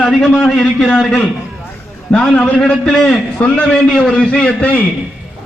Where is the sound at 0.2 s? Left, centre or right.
Centre.